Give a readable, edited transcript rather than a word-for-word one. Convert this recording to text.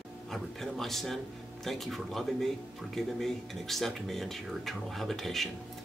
I repent of my sin. Thank you for loving me, forgiving me, and accepting me into your eternal habitation.